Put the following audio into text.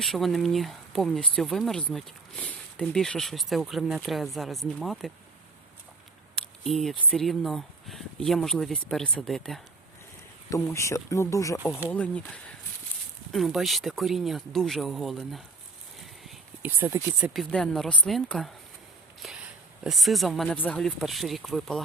Що вони мені повністю вимерзнуть, тим більше, що це укривне треба зараз знімати. І все рівно є можливість пересадити. Тому що, ну, дуже оголені. Ну, бачите, коріння дуже оголене. І все-таки це південна рослинка. Сиза в мене взагалі в перший рік випала.